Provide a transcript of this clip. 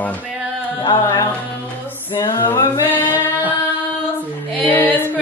Bells, Silver bells, it's